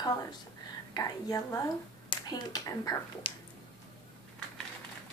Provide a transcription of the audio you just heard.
Colors. I got yellow, pink, and purple.